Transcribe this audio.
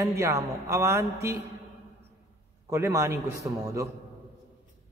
Andiamo avanti con le mani in questo modo.